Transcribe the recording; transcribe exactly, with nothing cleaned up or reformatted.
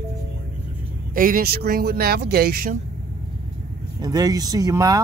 eight inch screen with navigation. And there you see your miles.